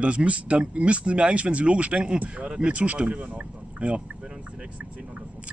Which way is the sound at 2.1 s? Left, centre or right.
Right.